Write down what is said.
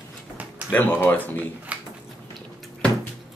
That more hard to me.